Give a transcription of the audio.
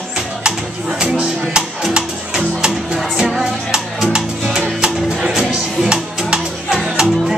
You appreciate my time. Appreciate.